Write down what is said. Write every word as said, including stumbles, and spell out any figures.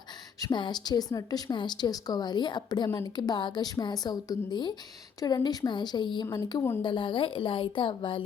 Smash చేసినట్టు smash చేసుకోవాలి. అప్పుడే మనకి బాగా స్మాష్ అవుతుంది. చూడండి, స్మాష్ అయ్యి మనకి ఉండలాగా ఇలా అయితే అవ్వాలి.